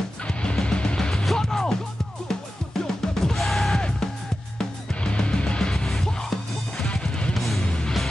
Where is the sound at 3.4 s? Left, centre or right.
Centre.